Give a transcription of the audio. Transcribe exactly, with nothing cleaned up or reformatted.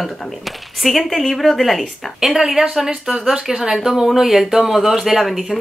También. Siguiente libro de la lista. En realidad son estos dos, que son el tomo uno y el tomo dos de La bendición.